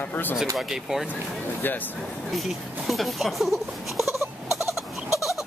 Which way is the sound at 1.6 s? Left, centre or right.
Left.